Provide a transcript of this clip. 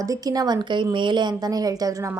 ಅದಕ್ಕಿಂತ ಒಂದು ಕೈ ಮೇಲೆ ಅಂತಲೇ ಹೇಳ್ತಾಯಿದ್ರು ನಮ್ಮ.